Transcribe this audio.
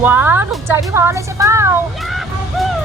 ว้าว ถูกใจพี่พอเลยใช่เปล่า?